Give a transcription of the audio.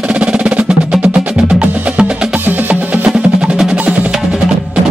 (no speech)